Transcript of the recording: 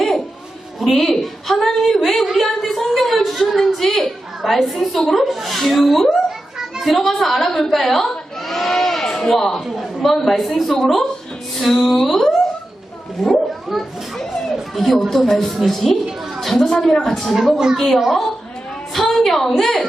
우리 하나님이 왜 우리한테 성경을 주셨는지 말씀 속으로 슉 들어가서 알아볼까요? 좋아. 한번 말씀 속으로 쑥. 오? 이게 어떤 말씀이지? 전도사님이랑 같이 읽어볼게요. 성경은